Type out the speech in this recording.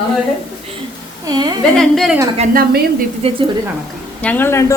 ഇവർ രണ്ടുപേരും കണക്കാ. എന്റെ അമ്മയും ദീപ്തി ചേച്ചി ഒരു കണക്കാ. ഞങ്ങൾ രണ്ടും.